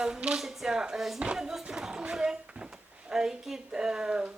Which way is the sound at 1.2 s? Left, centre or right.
Centre.